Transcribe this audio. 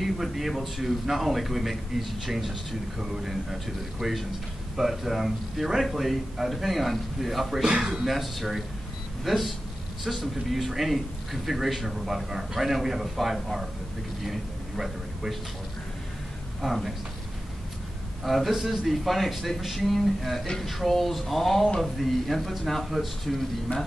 Would be able to, not only can we make easy changes to the code and to the equations, but theoretically, depending on the operations necessary, this system could be used for any configuration of robotic arm. Right now we have a 5R, but it could be anything. You write the right equations for it. Next. This is the finite state machine. It controls all of the inputs and outputs to the math.